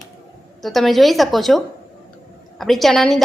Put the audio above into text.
તો તમે જોઈ શકો છો, આપણી ચણાની.